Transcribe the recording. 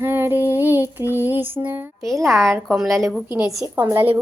হরে Krishna. Apple আর কমলা লেবু কিনেছি। কমলা লেবু।